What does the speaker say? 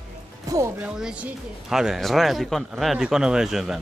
Po, bre, unë e gjeti. Hajde, rre dikon, rre dikon edhe e gjejmë vend.